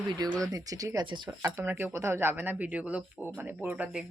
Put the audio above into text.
ভিডিওগুলো নিচ্ছি, ঠিক আছে? আর তোমরা কেউ কোথাও যাবে না, ভিডিওগুলো মানে পুরোটা দেখবে।